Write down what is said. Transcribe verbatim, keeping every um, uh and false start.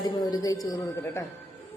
ആദ്യമേ ഒരു കൈ ചോറ് കൊടുക്കട്ടെ കേട്ടോ.